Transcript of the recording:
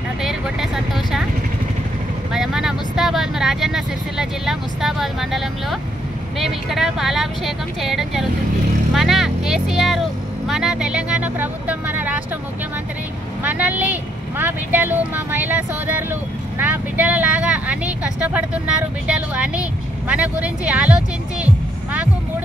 నా పేరు గొట్టె సంతోష. మన ముస్తాబాద్ రాజన్న సిరిసిల్ల జిల్లా ముస్తాబాద్ మండలంలో మేము ఇక్కడ పాలాభిషేకం చేయడం జరుగుతుంది. మన కేసీఆర్, మన తెలంగాణ ప్రభుత్వం, మన రాష్ట్ర ముఖ్యమంత్రి మనల్ని మా బిడ్డలు, మా మహిళా సోదరులు నా బిడ్డలలాగా అని కష్టపడుతున్నారు బిడ్డలు అని మన గురించి ఆలోచించి మాకు 3